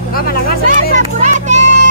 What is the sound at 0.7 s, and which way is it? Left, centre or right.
Children playing, right.